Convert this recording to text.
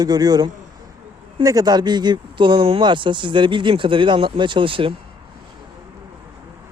Görüyorum. Ne kadar bilgi donanımım varsa sizlere bildiğim kadarıyla anlatmaya çalışırım.